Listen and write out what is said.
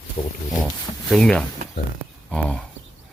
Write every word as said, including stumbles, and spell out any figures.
요것도 어, 정면. 네. 어.